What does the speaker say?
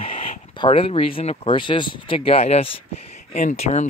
Part of the reason, of course, is to guide us in terms